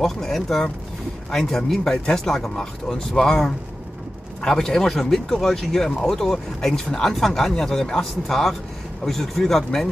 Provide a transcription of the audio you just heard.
Wochenende einen Termin bei Tesla gemacht. Und zwar habe ich ja immer schon Windgeräusche hier im Auto. Eigentlich von Anfang an, ja, seit dem ersten Tag, habe ich das Gefühl gehabt, Mensch,